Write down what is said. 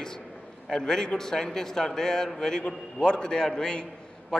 And very good scientists are there, very good work they are doing. But